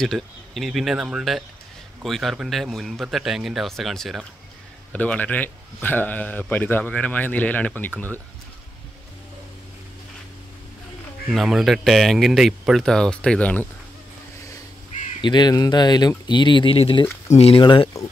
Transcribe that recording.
ഇനി പിന്നെ നമ്മളുടെ കോയിക്കാർപ്പിന്റെ മുൻപത്തെ ടാങ്കിന്റെ അവസ്ഥ കാണിച്ചു തരാം. അത് വളരെ പരിതാപകരമായ നിലയിലാണ് ഇപ്പോൾ നിൽക്കുന്നത്. നമ്മളുടെ ടാങ്കിന്റെ ഇപ്പോഴത്തെ അവസ്ഥ ഇതാണ്. ഇത് എന്തായാലും ഈ രീതിയിൽ ഇതിൽ മീനുകളെ